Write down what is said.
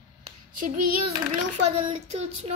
Should we use blue for the little snow?